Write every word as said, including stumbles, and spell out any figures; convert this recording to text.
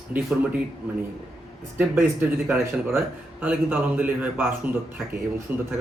Deformity মানে step by step যদি correction করা হয়, তাহলে কিন্তু আলহামদুলিল্লাহ পা সুন্দর থাকে এবং সুন্দর থাকা।